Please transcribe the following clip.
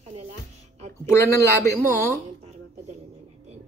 Kanila at Pula ng labi mo, oh. Para mapadala na natin.